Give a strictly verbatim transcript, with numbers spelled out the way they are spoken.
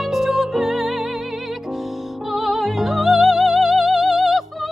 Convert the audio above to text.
To bake. A loaf.